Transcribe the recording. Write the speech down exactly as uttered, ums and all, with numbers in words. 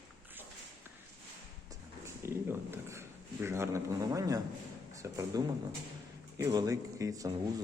Так, і от так. Дуже гарне планування, все продумано. І великий санвузол.